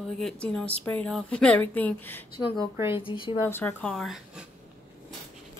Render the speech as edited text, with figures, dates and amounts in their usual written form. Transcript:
It gets, you know, sprayed off and everything. She's gonna go crazy. She loves her car.